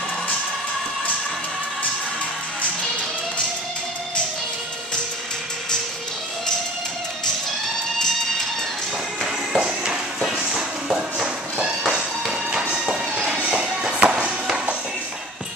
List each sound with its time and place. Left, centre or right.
9.5 s music: centre
12.3 s music: centre